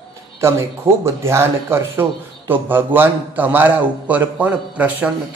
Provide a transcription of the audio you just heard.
તમે ખૂબ ધ્યાન કરશો તો ભગવાન તમારા ઉપર પણ પ્રસન્ન.